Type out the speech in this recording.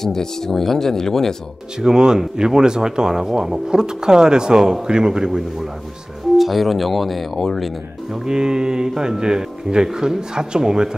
근데 지금은 현재는 일본에서? 지금은 일본에서 활동 안 하고 아마 포르투갈에서 그림을 그리고 있는 걸로 알고 있어요. 자유로운 영혼에 어울리는. 여기가 이제 굉장히 큰 4.5m.